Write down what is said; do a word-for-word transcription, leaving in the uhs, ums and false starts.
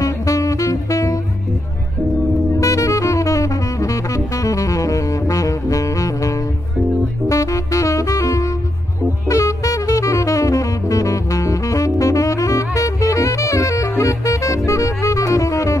(no speech)